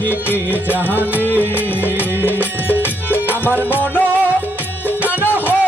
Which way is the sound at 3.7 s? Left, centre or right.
Left.